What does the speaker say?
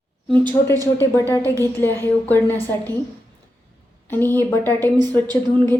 मी छोटे छोटे बटाटे घेतले आहे उकडण्यासाठी आणि हे बटाटे मी स्वच्छ धुवून घेतले.